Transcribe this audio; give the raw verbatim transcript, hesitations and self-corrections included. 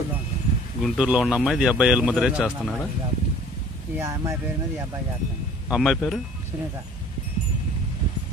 గుంటూరులో ఉన్న అమ్మాయి ఈ అబ్బాయి ఏలు ముద్ర చేస్తున్నాడా? ఈ అమ్మాయి పేరు మీద ఈ అబ్బాయి చేస్తాను. అమ్మాయి పేరు సునీత.